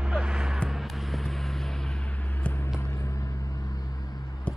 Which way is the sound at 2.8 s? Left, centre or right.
Left.